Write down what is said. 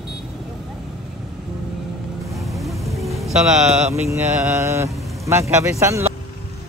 Sau là mình mang cà phê sẵn.